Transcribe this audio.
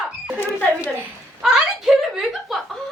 여기 있다, 여기 있다. 아니, 걔를 왜 갖고 와?